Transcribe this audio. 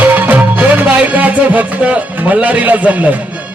दोन बायकाचं फक्त मल्हारीला जमलं.